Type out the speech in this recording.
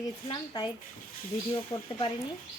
গেছিলাম, তাই ভিডিও করতে পারিনি।